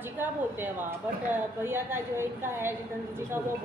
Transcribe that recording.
जी का बोलते हैं वहाँ, बट भैया का जो इनका है जितेंद्र जी का वो।